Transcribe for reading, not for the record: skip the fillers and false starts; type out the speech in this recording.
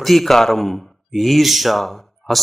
ప్రతీకారం, ఈర్ష,